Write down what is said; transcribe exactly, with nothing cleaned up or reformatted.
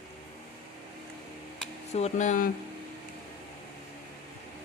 สูตรหนึ่ง